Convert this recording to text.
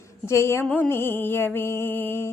జయమునీయవే.